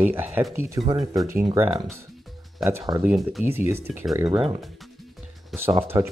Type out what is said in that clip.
Weigh a hefty 213 grams. That's hardly the easiest to carry around. The SofTouch